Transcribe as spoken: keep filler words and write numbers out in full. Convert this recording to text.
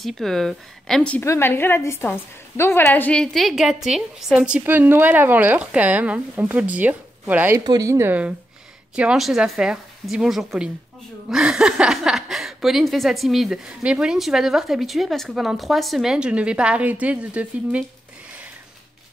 Euh, un petit peu malgré la distance. Donc voilà, j'ai été gâtée. C'est un petit peu Noël avant l'heure quand même, hein, on peut le dire. Voilà, et Pauline euh, qui range ses affaires. Dis bonjour Pauline. Bonjour. Pauline fait sa timide. Mais Pauline, tu vas devoir t'habituer parce que pendant trois semaines, je ne vais pas arrêter de te filmer.